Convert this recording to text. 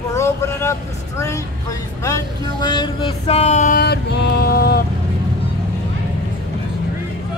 We're opening up the street. Please make your way to the sidewalk.